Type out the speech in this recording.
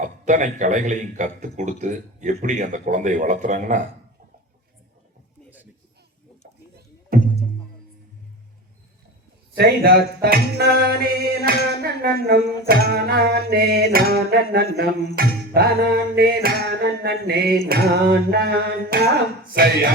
அத்தனை கலைகளையும் கற்றுக் கொடுத்து எப்படி அந்த குழந்தையை வளர்த்துறாங்கன்னா, செய்த தன்னானே நானன்னம் தானானே நானன்னம் தானானே நானன்னே நான்.